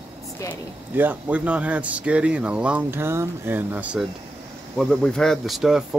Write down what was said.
Sketty. Yeah, we've not had Sketty in a long time, and I said, well, that we've had the stuff